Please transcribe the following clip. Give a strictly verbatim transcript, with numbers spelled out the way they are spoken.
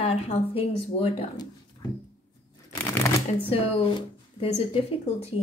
How things were done. And so there's a difficulty.